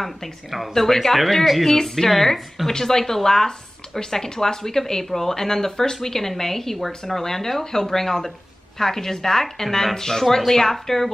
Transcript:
Thanksgiving. Oh, the week after Easter, which is like the last or second to last week of April, and then the first weekend in May, he works in Orlando. He'll bring all the packages back, and then shortly after,